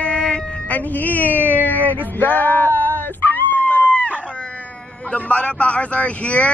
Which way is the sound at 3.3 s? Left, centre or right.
Left.